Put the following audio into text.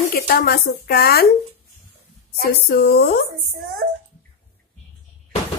Kita masukkan susu.